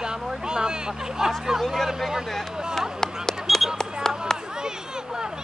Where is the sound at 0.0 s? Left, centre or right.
Right.